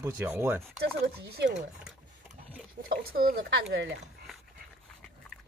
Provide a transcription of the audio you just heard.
不嚼啊。这是个急性子，你瞅吃着看出来了。